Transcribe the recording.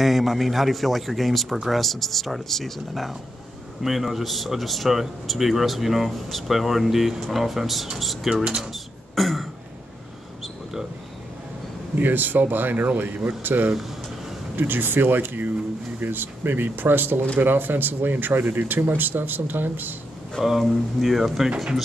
Game. I mean, how do you feel like your game's progressed since the start of the season to now? I mean, I just try to be aggressive, just play hard and D on offense, just get rebounds, stuff like that. You guys fell behind early. What did you feel like you guys maybe pressed a little bit offensively and tried to do too much stuff sometimes? Yeah, I think.